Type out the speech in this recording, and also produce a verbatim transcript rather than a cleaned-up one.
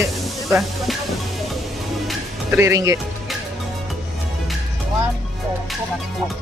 Three ringgit. One, four.